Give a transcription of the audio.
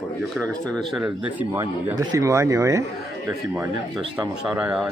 Yo creo que este debe ser el décimo año ya. Décimo año, ¿eh? Décimo año. Entonces estamos ahora.